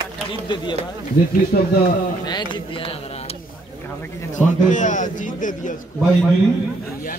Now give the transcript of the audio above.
Referee stop the contest by injury.